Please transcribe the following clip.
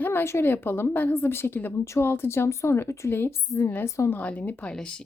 Hemen şöyle yapalım. Ben hızlı bir şekilde bunu çoğaltacağım. Sonra ütüleyip sizinle son halini paylaşayım.